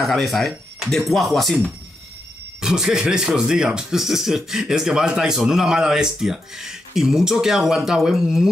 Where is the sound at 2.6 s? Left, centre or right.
Centre.